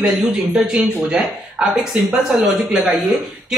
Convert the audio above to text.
Values interchange हो जाए। आप एक सिंपल सा लॉजिक लगाइए कि